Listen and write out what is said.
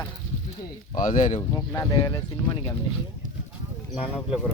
বাজে রে। মুখ না দেখালে চিনবনি কেমনি? না না।